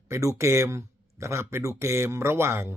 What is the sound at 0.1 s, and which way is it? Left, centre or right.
Speech, right.